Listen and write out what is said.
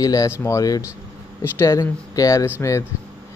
S. Moritz, starring Kerr Smith.